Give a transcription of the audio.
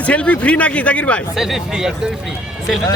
Selfie free নাকি জাকির ভাই? Selfie free, একদমই ফ্রি সেলফি।